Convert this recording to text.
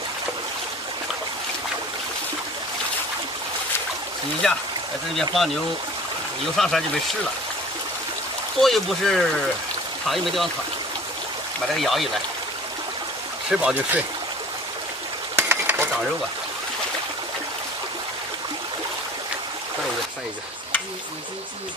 洗一下，在这边放牛，牛上山就没事了。坐又不是躺又没地方躺，买这个摇椅来，吃饱就睡，好长肉啊！晒一下，晒一下。